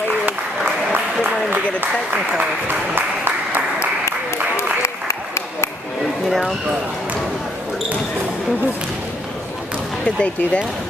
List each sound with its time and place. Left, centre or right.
0.9 s applause: right
2.7 s applause: right
4.6 s applause: left
6.2 s speech: centre
10.0 s speech: left